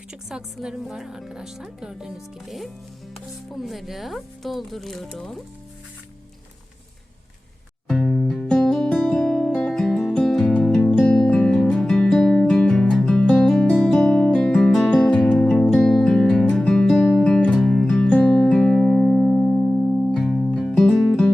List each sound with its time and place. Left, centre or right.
0.1 s a woman's voice: centre
7.9 s music: centre
13.7 s guitar: centre
14.8 s music: centre
18.1 s music: left
20.1 s music: centre